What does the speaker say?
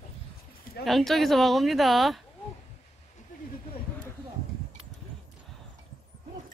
양쪽에서 막 옵니다.